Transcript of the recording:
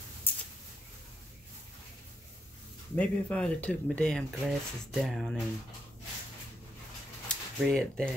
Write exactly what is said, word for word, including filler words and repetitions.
Maybe if I'd have took my damn glasses down and read that.